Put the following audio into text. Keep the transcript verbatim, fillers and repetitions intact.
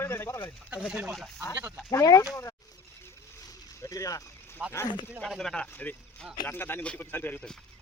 రకంగా దాన్ని కొట్టి కొట్టి పెరుగుతుంది.